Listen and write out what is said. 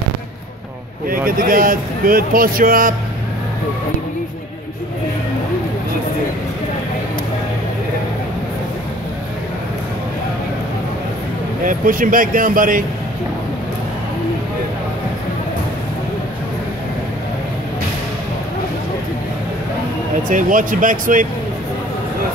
Yeah, get the guard. Good posture up. Yeah, push him back down, buddy. That's it. Watch your back sweep.